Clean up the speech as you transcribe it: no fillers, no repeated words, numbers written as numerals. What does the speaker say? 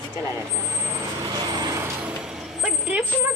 चला जाता है। पर ड्रिफ्ट मत।